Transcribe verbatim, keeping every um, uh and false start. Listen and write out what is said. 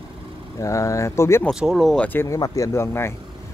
À, tôi biết một số lô ở trên cái mặt tiền đường này.